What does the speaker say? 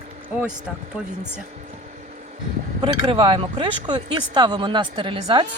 Ось так, повінця. Прикриваємо кришкою і ставимо на стерилізацію.